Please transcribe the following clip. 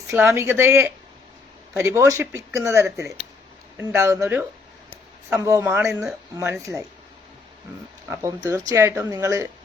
ഇസ്ലാമികതയെ പരിപോഷിപ്പിക്കുന്ന തരത്തിൽ ഉണ്ടാകുന്നൊരു സംഭവമാണെന്ന് മനസ്സിലായി. അപ്പം തീർച്ചയായിട്ടും നിങ്ങൾ